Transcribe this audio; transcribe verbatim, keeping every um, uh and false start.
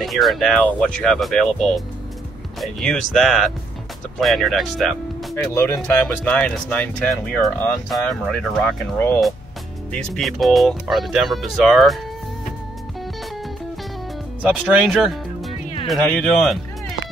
The here and now and what you have available, and use that to plan your next step. Okay, load-in time was nine, it's nine ten. We are on time, ready to rock and roll. These people are the Denver Bazaar. What's up, stranger? Good, how you doing? Good.